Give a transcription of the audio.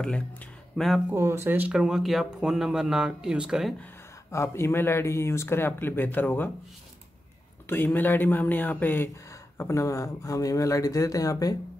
लें। मैं आपको सजेस्ट करूंगा कि आप फ़ोन नंबर ना यूज़ करें, आप ईमेल आईडी ही यूज़ करें, आपके लिए बेहतर होगा। तो ईमेल आईडी में हमने यहाँ पे अपना हम ईमेल आईडी दे देते हैं यहाँ पे।